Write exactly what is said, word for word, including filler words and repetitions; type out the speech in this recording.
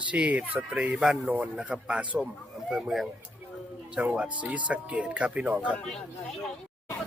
ชีพสตรีบ้านโนนนะครับป่าส้มอำเภอเมือง จังหวัดศรีสะเกษครับพี่น้องครับ